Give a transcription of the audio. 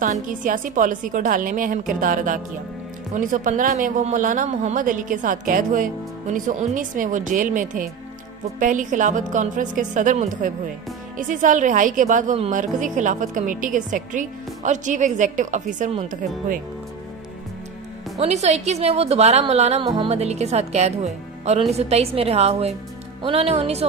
की सियासी पॉलिसी को ढालने में अहम किरदार अदा किया। 1915 में वो मौलाना मोहम्मद अली के साथ कैद हुए। 1919 में वो जेल में थे। वो पहली खिलाफत कॉन्फ्रेंस के सदर मुंतखब हुए। इसी साल रिहाई के बाद वो मरकज़ी खिलाफत कमेटी के सेक्रेटरी और chief executive officer मुंतखब हुए। 1921 में वो दोबारा मौलाना मोहम्मद अली के साथ कैद हुए और 1923 में रिहा हुए। उन्होंने 1900।